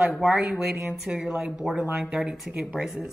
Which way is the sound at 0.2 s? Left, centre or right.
Centre.